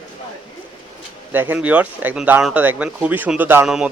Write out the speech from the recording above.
দেখেন ভিউয়ার্স, একদম দাঁড়ানোটা দেখবেন, খুবই সুন্দর দাঁড়ানোর মধ্যে।